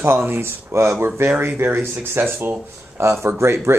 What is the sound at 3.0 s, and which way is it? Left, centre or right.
Speech, right.